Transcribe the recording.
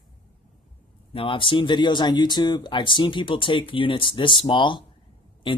Now, I've seen videos on YouTube. I've seen people take units this small and